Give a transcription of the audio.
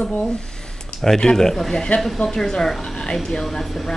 I do that. Yeah, HEPA filters are ideal. That's the brand.